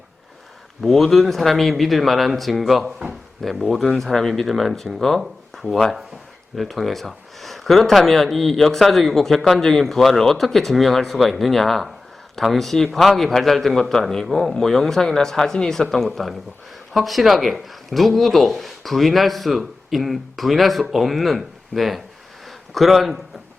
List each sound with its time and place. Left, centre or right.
0.8 s speech: centre